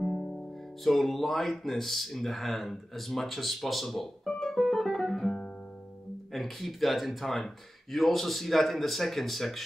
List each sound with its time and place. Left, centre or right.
0.0 s music: centre
0.8 s speech: centre